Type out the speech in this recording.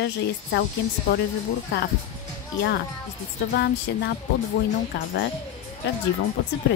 Że jest całkiem spory wybór kaw. Ja zdecydowałam się na podwójną kawę, prawdziwą po cypryjsku.